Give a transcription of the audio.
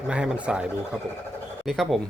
ไม่ให้มันส่ายดูครับผม นี่ครับผม